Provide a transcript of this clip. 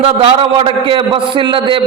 ಧಾರವಾಡಕ್ಕೆ ಬಸ್ ಇಲ್ಲದೆ.